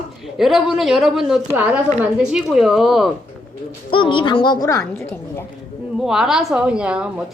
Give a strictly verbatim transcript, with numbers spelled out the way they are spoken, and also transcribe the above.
여러분은 여러분 노트 알아서 만드시고요. 꼭 이 방법으로 안 해도 됩니다. 음, 뭐 알아서 그냥 뭐.